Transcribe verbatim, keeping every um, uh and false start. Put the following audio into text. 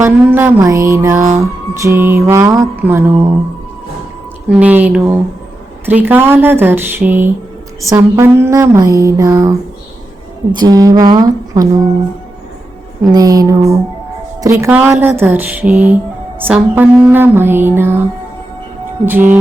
సంపన్నమైన జీవాత్మను. నేను త్రికాలదర్శి సంపన్నమైన జీవాత్మను. నేను త్రికాలదర్శి సంపన్నమైన జీ.